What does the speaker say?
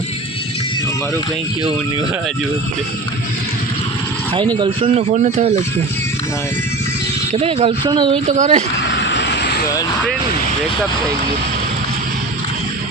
અમારું કંઈ કેવું નહીં હોય આજુ વખતે. ભાઈની ગર્લફ્રેન્ડનો ફોન નથી આવ્યો લાગતો. ના. કે ગર્લફ્રેન્ડ હોય તો કરે. ગર્લફ્રેન્ડ બ્રેકઅપ થઈ ગયું.